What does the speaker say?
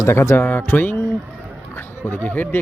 দেখা যাক, থ্রোয়িং, ওদিকে হেড দিয়ে।